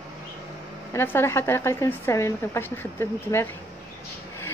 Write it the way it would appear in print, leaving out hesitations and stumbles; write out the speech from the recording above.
أنا بصراحة الطريقة اللي كنستعمل ما كنبقاش نخدم دماغي.